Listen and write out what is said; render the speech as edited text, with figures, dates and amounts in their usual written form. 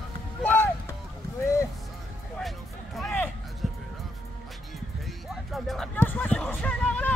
Ouais. Ouais. Allez. Bien joué, c'est touché là, voilà.